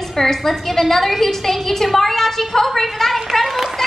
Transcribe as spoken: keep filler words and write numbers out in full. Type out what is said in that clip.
First, let's give another huge thank you to Mariachi Cobre for that incredible set.